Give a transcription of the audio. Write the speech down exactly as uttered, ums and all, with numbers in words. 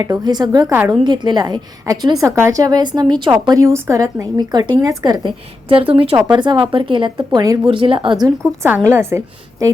हे सगळं काढून घेतलेलं आहे. ॲक्च्युली सकाळच्या वेळेस ना मी चॉपर यूज करत नाही, मी कटिंगनेच करते. जर तुम्ही चॉपरचा वापर केलात तर पनीर बुर्जीला अजून खूप चांगलं असेल. ते.